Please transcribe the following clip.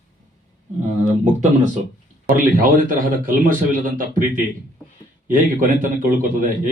ಮುಕ್ತ ಮನಸ್ಸು, ಅವರಲ್ಲಿ ಯಾವುದೇ ತರಹದ ಕಲ್ಮಶವಿಲ್ಲದಂಥ ಪ್ರೀತಿ ಹೇಗೆ ಕೊನೆ ತನಕ ಉಳ್ಕೋತದೆ.